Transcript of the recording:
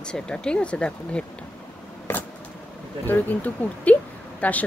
এটা ঠিক আছে, দেখো ঘেরটা তোর কিন্তু কুর্তি, তার সাথে।